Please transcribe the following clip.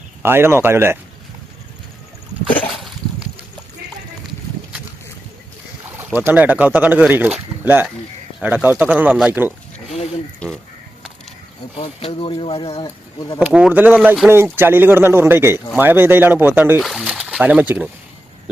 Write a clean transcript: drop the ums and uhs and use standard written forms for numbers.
1000 നോക്കാനല്ലേ? പോത്തണ്ട ഇടക്കൗത്തൊക്കെ കണ്ട് കയറിക്കണ് അല്ലേ? ഇടക്കൗത്തൊക്കെ നന്നായിക്കണ്. ഇപ്പൊ കൂടുതൽ നന്നായിക്കണ്. ചളിയിൽ കിടന്നാണ്ട് ഉരുണ്ടേക്കേ മഴ പെയ്തതിലാണ് പോത്താണ്ട് കലം വെച്ചിക്കണ്.